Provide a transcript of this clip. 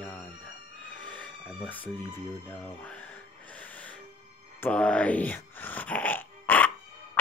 On. I must leave you now. Bye.